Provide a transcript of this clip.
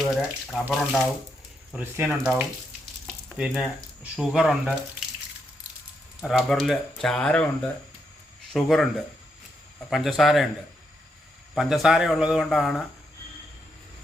വരെ റബ്ബറുണ്ടാവും, റിസിനുണ്ടാവും, പിന്നെ ഷുഗറുണ്ട്, റബ്ബറിൽ ചാരമുണ്ട്, ഷുഗറുണ്ട്, പഞ്ചസാരയുണ്ട്. പഞ്ചസാര ഉള്ളത് കൊണ്ടാണ്.